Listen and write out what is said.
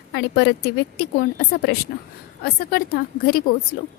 आणि परत ती व्यक्ती कोण असा प्रश्न. असं करता घरी पोहोचलो.